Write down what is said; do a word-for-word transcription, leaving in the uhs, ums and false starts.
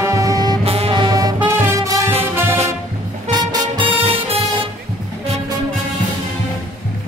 (no speech)